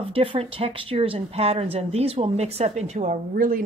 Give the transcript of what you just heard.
Of different textures and patterns, and these will mix up into a really